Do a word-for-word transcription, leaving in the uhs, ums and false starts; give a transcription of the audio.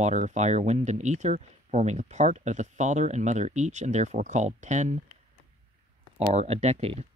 Water, fire, wind, and ether, forming a part of the father and mother each, and therefore called ten, are a decade.